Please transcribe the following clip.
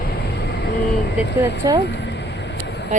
দেখতে পাচ্ছ।